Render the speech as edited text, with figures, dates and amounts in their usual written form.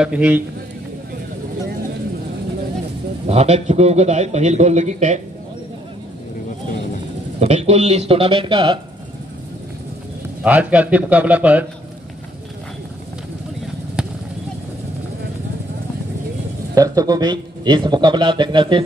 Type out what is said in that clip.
ही हामेट चुके गदाय पहिल गोल लगी ते। तो बिल्कुल इस टूर्नामेंट का आज का अंतिम मुकाबला पर दर्शकों भी इस मुकाबला देखने से।